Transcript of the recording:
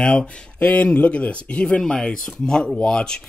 Now, and look at this, even my smartwatch